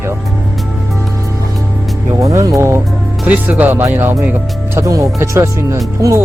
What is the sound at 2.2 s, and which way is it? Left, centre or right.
Speech, right.